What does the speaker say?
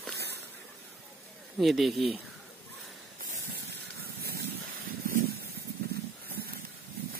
ये देखिए।